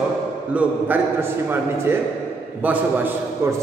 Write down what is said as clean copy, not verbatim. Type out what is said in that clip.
লোক দারিদ্র সীমার নিচে বসবাস করছে।